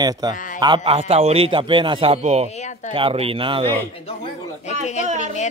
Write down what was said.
Esta. Hasta ahorita apenas, sapo. Qué arruinado. Es que en el primer.